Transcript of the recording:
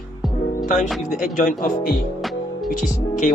times with the adjoint of A, which is K1.